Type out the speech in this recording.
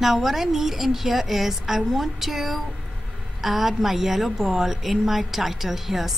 Now what I need in here is I want to add my yellow ball in my title here.